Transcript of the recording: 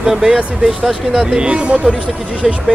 Também acidente, acho que ainda tem muito motorista que desrespeita.